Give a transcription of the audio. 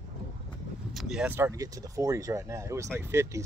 Yeah, it's starting to get to the 40s right now. It was like 50s.